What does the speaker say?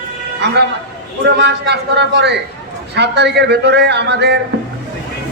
আমরা পুরো মাস কাজ করার পরে 7 তারিখের ভেতরে আমাদের।